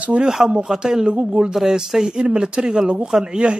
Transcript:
Weli waxaa muuqata in lagu guuldareystay in militariga lagu qanciyo.